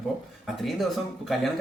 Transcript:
അപ്പോൾ അത്രയും ദിവസം കല്യാണം.